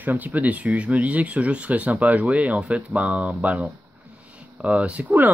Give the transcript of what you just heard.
Je suis un petit peu déçu. Je me disais que ce jeu serait sympa à jouer et en fait, ben non. C'est cool, hein.